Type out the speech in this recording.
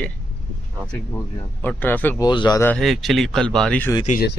Traffic बहुत ज़्यादा। और ट्रैफिक बहुत ज़्यादा है। एक्चुअली कल बारिश हुई थी, जैसे।